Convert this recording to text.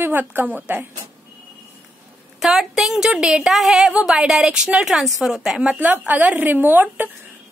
भी बहुत कम होता है। थर्ड थिंग, जो डेटा है वो बायडायरेक्शनल ट्रांसफर होता है, मतलब अगर रिमोट